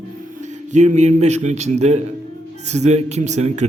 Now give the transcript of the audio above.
20-25 gün içinde size kimsenin kötü